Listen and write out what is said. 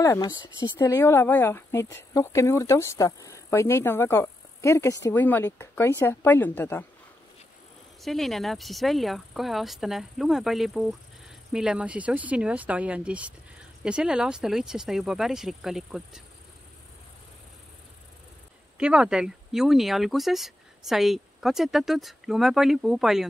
Olemas, siis teil ei ole vaja neid rohkem juurde osta, vaid neid on väga kergesti võimalik ka ise paljundada. Selline näeb siis välja kaheaastane lumepallipuu, mille ma siis ostsin ühest aiandist ja sellel aastal õitses ta juba päris rikkalikult. Kevadel juuni alguses sai katsetatud lumepallipuu paljundamine.